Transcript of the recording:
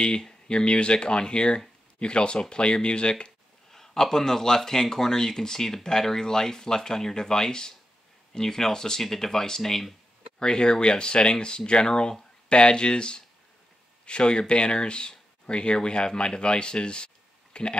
See your music on here. You could also play your music. Up on the left hand corner you can see the battery life left on your device, and you can also see the device name. Right here we have settings, general, badges, show your banners. Right here we have my devices. You can